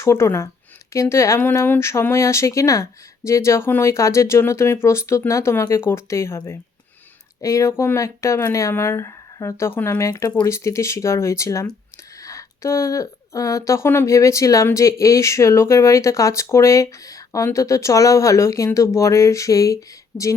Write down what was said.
ছোটো না, কিন্তু এমন এমন সময় আসে কি না যে যখন ওই কাজের জন্য তুমি প্রস্তুত না, তোমাকে করতেই হবে। এইরকম একটা মানে আমার তখন আমি একটা পরিস্থিতির শিকার হয়েছিলাম। তো তখনও ভেবেছিলাম যে এই লোকের বাড়িতে কাজ করে অন্তত চলা ভালো, কিন্তু বরের সেই জিনিস।